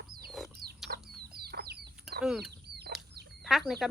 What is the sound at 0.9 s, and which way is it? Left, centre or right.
Bird flight, right.